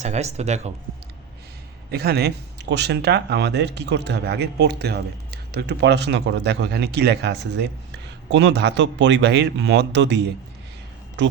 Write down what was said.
আচ্ছা গাইস, তো দেখো এখানে কোশ্চেনটা আমাদের কি করতে হবে, আগে পড়তে হবে। তো একটু পড়াশোনা করো। দেখো এখানে কি লেখা আছে যে কোনো ধাতব পরিবাহীর মধ্য দিয়ে 2.